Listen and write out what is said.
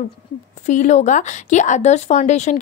Feel होगा कि others foundation.